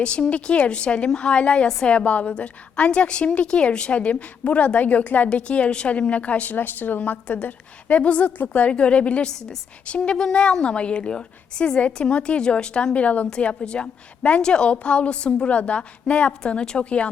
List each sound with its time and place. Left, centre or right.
0.0 s a woman's voice: left
6.6 s a woman's voice: left
10.0 s a woman's voice: centre